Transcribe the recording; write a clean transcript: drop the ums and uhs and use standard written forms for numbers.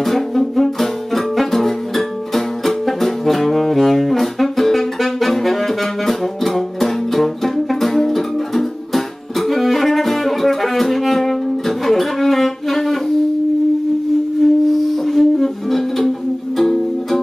(no speech)